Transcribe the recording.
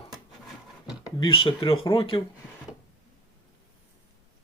Більше 3 років.